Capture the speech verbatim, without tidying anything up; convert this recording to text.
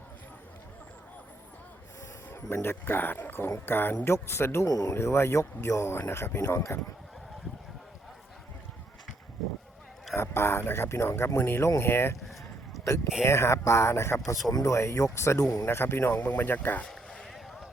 บรรยากาศของการยกสะดุ้งหรือว่ายกยอนะครับพี่น้องครับ หาปลานะครับพี่น้องครับมือนี้ลงแห ตึกแหหาปลานะครับ ผสมด้วยยกสะดุ้งนะครับ พี่น้องเบิ่งบรรยากาศ